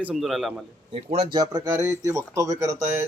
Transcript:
समजून राहिलं आम्हाला. एकूणच ज्या प्रकारे ते वक्तव्य करत आहे.